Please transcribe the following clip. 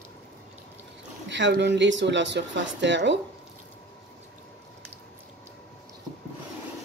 نحاولوا نليسو la surface تاعو.